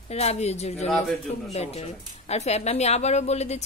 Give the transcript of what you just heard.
রাবিউজের জন্য খুব বেটার। আর আমি আবারও বলে দিচ্ছি।